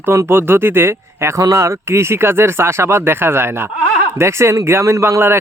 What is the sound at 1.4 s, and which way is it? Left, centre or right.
Speech, right.